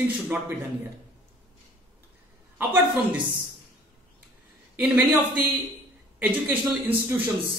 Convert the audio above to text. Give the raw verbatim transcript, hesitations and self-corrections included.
Should not be done here. Apart from this, in many of the educational institutions.